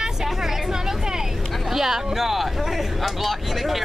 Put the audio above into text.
Ass at her. It's not okay. Yeah. I'm not. I'm blocking the camera.